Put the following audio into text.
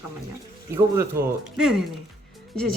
잠깐만요. 이거보다 더 네네네. 이제.